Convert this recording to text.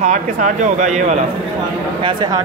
Heart के साथ जो होगा ये वाला, ऐसे हार्ट।